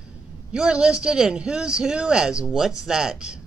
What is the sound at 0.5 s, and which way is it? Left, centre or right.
A woman's voice, centre.